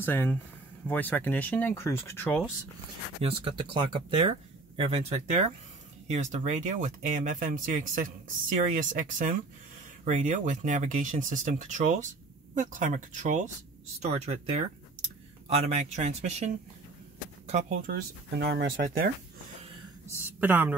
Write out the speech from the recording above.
And voice recognition and cruise controls. You also got the clock up there, air vents right there. Here's the radio with AM, FM, Sirius XM radio with navigation system controls, with climate controls, storage right there, automatic transmission, cup holders and armrest right there, speedometer.